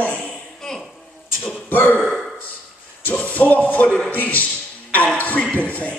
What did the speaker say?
Land, to birds, to four-footed beasts and creeping things.